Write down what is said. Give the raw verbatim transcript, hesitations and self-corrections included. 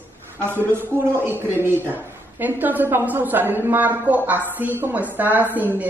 Azul oscuro y cremita. Entonces vamos a usar el marco así como está, sin